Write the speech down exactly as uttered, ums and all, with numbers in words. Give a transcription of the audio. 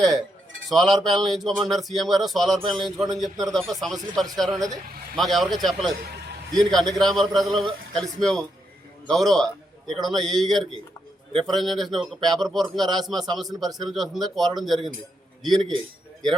Solar panel వేయించుకోమంటున్నారు CM గారు. Solar panel వేయించుకోవడం అని చెప్తున్నారు తప్ప సమస్యకి పరిష్కారం అనేది మాకు ఎవరికీ చెప్పలేదు. దీనికి అన్ని గ్రామాల ప్రజలు కలిసి మేము గౌరవ ఇక్కడ ఉన్న ఏఈ గారికి రిప్రజెంటేషన్ ఒక పేపర్ పూర్వకంగా రాసి మా సమస్యను పరిష్కరించాల్సిందే కోరడం జరిగింది. దీనికి.